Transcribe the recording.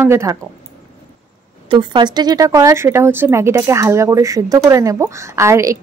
সঙ্গে থাকো। তো ফার্স্টে যেটা করার সেটা হচ্ছে ম্যাগিটাকে হালকা করে সেদ্ধ করে নেব, আর।